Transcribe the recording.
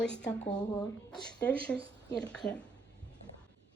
Ось такого. Чотири шестірки.